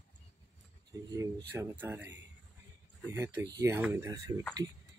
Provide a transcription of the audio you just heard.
तो ये ऊंचा बता रहे हैं ये है, तो ये हम इधर से मिट्टी।